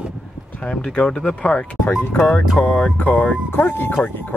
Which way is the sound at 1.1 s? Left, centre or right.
Left.